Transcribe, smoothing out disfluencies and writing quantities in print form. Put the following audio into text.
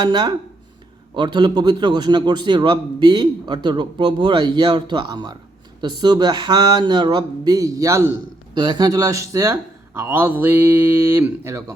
অর্থ হলো পবিত্র ঘোষণা করছি, রব্বি অর্থ প্রভুর, আর ইয়া অর্থ আমার। তো সুবহান রব্বি ইয়াল, তো এখানে চলে আসছে আযীম এরকম।